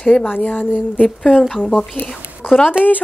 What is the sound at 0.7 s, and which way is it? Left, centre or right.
Speech, right.